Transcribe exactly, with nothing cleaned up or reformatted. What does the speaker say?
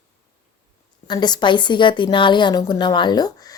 అంటే స్పైసీగా తినాలి అనుకున్న వాళ్ళు.